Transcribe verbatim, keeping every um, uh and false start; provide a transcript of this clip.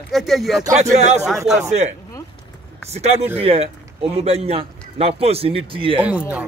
Eighty years. Ka kyerɛ asofoɔ sɛ sika no deɛ ɔmo bɛnya na phones ni deɛ. Ɔmo nya.